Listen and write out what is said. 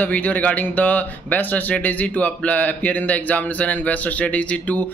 The video regarding the best strategy to appear in the examination and best strategy to